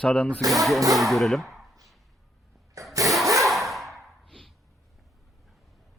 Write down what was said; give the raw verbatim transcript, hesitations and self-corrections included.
Dışarıdan nasıl gözüküyor onu da bir görelim.